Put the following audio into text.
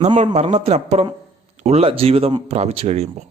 നമ്മൾ മരണത്തിനപ്പുറം ഉള്ള ജീവിതം പ്രാപിച്ചു കഴിയുമ്പോൾ.